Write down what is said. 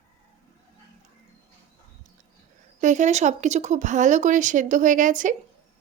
তো এখানে সব কিছু খুব ভালো করে সেদ্ধ হয়ে গেছে।